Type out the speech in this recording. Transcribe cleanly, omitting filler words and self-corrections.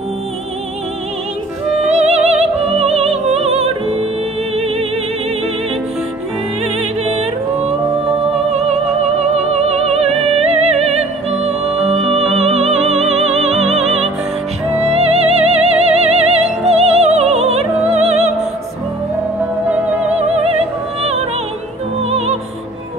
그 봉우리 이대로인가. 흰 구름 솔바람도.